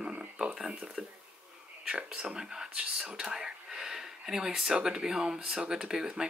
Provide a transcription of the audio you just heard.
On both ends of the trip. So my God, it's just so tired. Anyway, so good to be home. So good to be with my